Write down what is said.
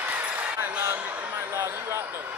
It might log you out though.